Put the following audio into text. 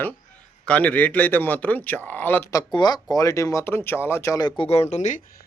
కానీ రేట్లు అయితే మాత్రం చాలా తక్కువ, క్వాలిటీ మాత్రం చాలా చాలా ఎక్కువగా ఉంటుంది.